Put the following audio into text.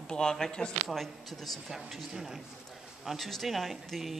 Blog, I testified to this effect Tuesday night. On Tuesday night, the